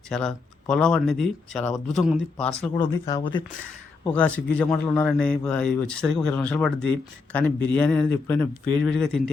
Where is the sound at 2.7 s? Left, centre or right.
Centre.